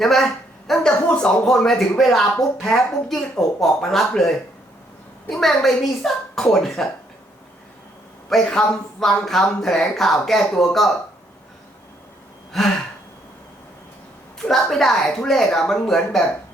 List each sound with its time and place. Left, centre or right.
0.0 s speech: centre
5.3 s speech: centre
8.3 s speech: centre
12.5 s speech: centre
14.3 s speech: centre